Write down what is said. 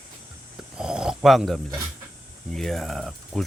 폭발한 겁니다. 이야.